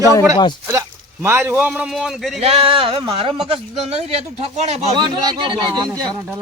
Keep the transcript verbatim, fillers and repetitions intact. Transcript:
મારી હો હમણાં મોન કરી. એટલે હવે મારો મગજ નથી રહેતું ઠકોણે. બાપુ.